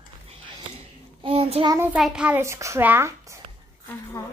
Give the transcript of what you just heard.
And Savannah's iPad is cracked.